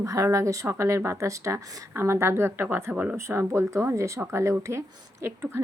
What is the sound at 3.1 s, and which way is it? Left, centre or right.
A woman's voice, right.